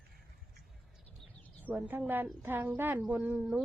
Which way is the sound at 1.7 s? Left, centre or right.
Right.